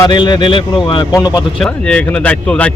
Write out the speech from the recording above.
রেলের কোনো কর্ণপাত হচ্ছে না যে এখানে দায়িত্ব।